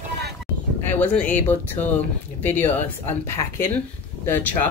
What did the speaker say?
I wasn't able to video us unpacking the truck.